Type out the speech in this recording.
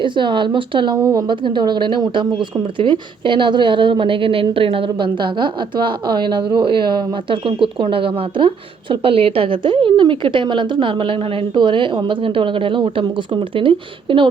So almost ಅಲ್ಲಿ ನಾವು 9 ಗಂಟೆ ಒಳಗಡೆ ಊಟ ಮುಗಿಸ್ಕೊಂಡ್ಬಿಡ್ತೀವಿ. ಏನಾದರೂ ಯಾರಾದರೂ ಮನೆಗೆ ನೆಂಟರು ಏನಾದರೂ ಬಂದಾಗ ಅಥವಾ ಏನಾದರೂ ಮಾತಾಡ್ಕೊಂಡು ಕೂತ್ಕೊಂಡಾಗ ಮಾತ್ರ ಸ್ವಲ್ಪ ಲೇಟ್ ಆಗುತ್ತೆ. ಇನ್ನು ಮಿಕ್ಕ ಟೈಮಲ್ಲಂತೂ ನಾರ್ಮಲಾಗಿ ನಾನು 8:30 9 ಗಂಟೆ ಒಳಗಡೆ ಎಲ್ಲ ಊಟ ಮುಗಿಸ್ಕೊಂಡ್ಬಿಡ್ತೀನಿ. ಇನ್ನು.